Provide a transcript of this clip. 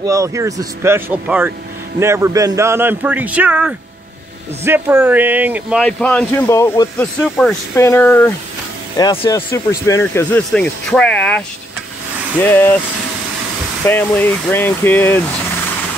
Well, here's the special part. Never been done, I'm pretty sure. Zippering my pontoon boat with the Super Spinner, SS Super Spinner, because this thing is trashed. Yes, family, grandkids.